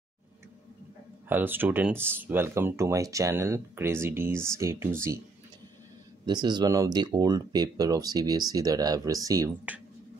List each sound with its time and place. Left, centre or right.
1.3 s speech: centre
6.2 s speech: centre